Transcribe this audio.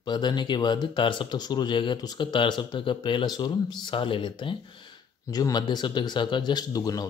पधनी के बाद तार सप्तक शुरू हो जाएगा, तो उसका तार सप्तक का पहला स्वर हम सा ले लेते हैं, जो मध्य सप्तक सा का जस्ट दुगुना।